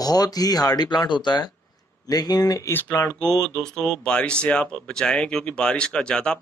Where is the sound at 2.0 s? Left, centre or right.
Left.